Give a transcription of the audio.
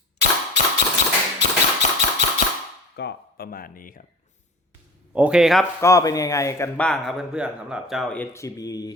ก็ประมาณนี้ครับ โอเคครับ ก็เป็นยังไงกันบ้างครับเพื่อนๆสำหรับเจ้า SQB.